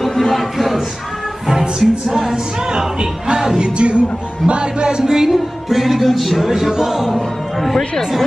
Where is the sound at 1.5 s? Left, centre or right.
Centre.